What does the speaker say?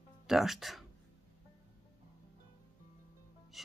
4.